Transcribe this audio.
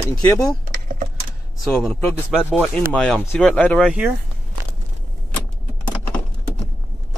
Cable. So I'm going to plug this bad boy in my cigarette lighter right here.